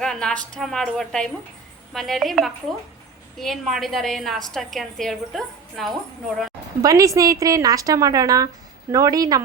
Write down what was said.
ನಾಷ್ಟ ಮಾಡುವ ಟೈಮು. ಮನೆಯಲ್ಲಿ ಮಕ್ಕಳು ಏನು ಮಾಡಿದ್ದಾರೆ ನಾಷ್ಟಕ್ಕೆ ಅಂತ ಹೇಳ್ಬಿಟ್ಟು ನಾವು ನೋಡೋಣ. ಬನ್ನಿ ಸ್ನೇಹಿತರೆ, ನಾಷ್ಟ ಮಾಡೋಣ. ನೋಡಿ ನಮ್ಮ.